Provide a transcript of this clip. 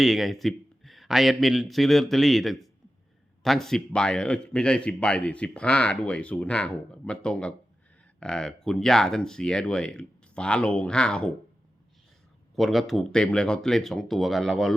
ไง10ไอแอดมินซื้อลอตเตอรี่ ทั้ง10ใบเออไม่ใช่10ใบดิ15ด้วย056มาตรงกับ คุณย่าท่านเสียด้วย ฝาโลง56คนก็ถูกเต็มเลยเขาเล่นสองตัวกันเราก็